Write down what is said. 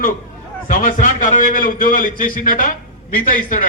సంవత్సరానికి 60,000 ఉద్యోగాలు ఇచ్చేసిండట, మిగతా ఇస్తాడు.